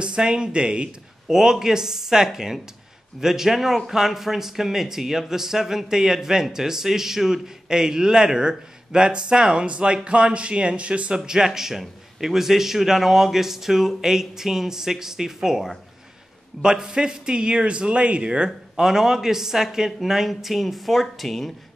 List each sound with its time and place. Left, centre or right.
0.0 s a man's voice: right
1.2 s a man's voice: centre; by 11.1 s right
11.1 s a man's voice: centre
18.8 s a man's voice: centre